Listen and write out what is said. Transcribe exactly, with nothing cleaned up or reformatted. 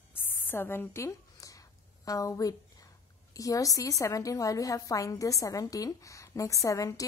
seventeen. Uh, wait, here see seventeen, while we have find this seventeen, next seventeen.